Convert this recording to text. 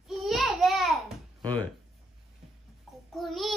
家で、はい。ここに。